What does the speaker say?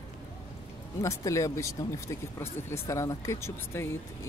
На столе обычно у них в таких простых ресторанах кетчуп стоит.